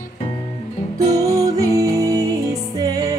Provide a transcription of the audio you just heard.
Tú dices.